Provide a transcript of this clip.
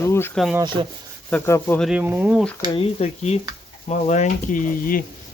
Рушка наша така погрімушка і такі маленькі її.